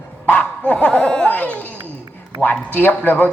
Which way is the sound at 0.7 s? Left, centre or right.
Centre.